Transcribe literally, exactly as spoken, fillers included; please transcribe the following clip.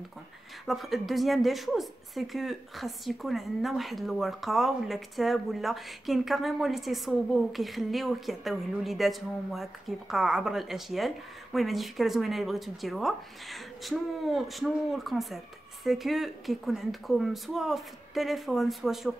عندكم. La deuxième des choses, c'est que خاص يكون عندنا واحد الورقة ولا كتاب، ولا كاين carrément اللي تيصوبوه وكيخليوه كيعطيوه لوليداتهم وهكا كيبقى عبر الأجيال. المهم هذه فكرة زوينة اللي بغيتو ديروها. شنو شنو ال concept؟ C'est que كيكون عندكم soit في التليفون soit sur.